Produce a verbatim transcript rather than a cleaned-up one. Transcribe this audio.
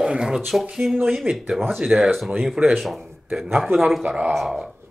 あの貯金の意味ってマジでそのインフレーションってなくなるから。